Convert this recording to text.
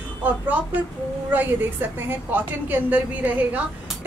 और प्रॉपर पूरा ये देख सकते हैं कॉटन के अंदर भी रहेगा।